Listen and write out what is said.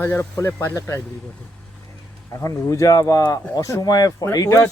হাজার ফলে 5 লাখ টাকা বিক্রি করছে। এখন রোজা বা অসময়ে মানে এইটা।